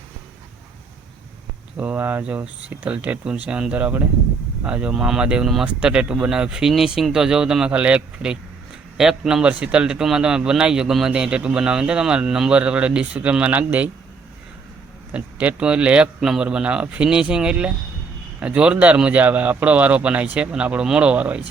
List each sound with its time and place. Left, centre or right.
1.7 s a man's voice: right
15.1 s a man's voice: centre